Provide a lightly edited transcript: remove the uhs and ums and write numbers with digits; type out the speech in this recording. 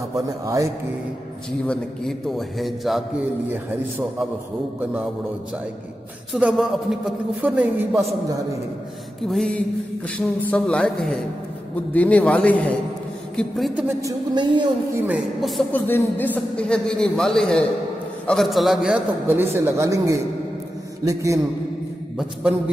अपन आए के जीवन की तो है जाके लिए हरिसो अब हो कनावड़ो जाएगी। सुदामा अपनी पत्नी को फिर नहीं यही बात समझा रहे हैं कि भाई कृष्ण सब लायक है, वो देने वाले हैं, कि प्रीत में चूक नहीं है उनकी में, वो सब कुछ दे सकते हैं, देने वाले हैं। अगर चला गया तो गले से लगा लेंगे, लेकिन बचपन भी।